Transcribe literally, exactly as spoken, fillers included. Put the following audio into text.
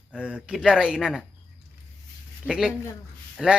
เออกิดแล้วอะไรอีกนั่นน่ะ เล็กๆ และ